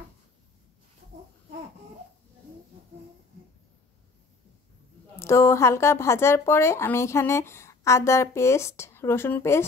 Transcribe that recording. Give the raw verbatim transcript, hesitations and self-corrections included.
তো হালকা ভাজার পরে আমি এখানে আদার পেস্ট, রসুন পেস্ট।